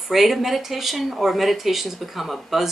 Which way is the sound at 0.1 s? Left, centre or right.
Centre.